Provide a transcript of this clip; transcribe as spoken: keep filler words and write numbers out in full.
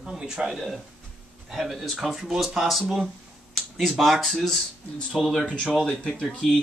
Um, we try to have it as comfortable as possible. These boxes, it's total their control. They pick their key.